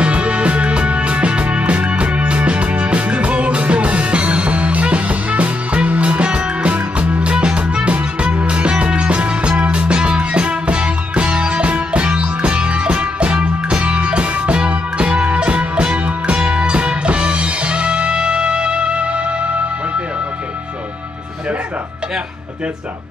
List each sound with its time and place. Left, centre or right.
0.0 s music: right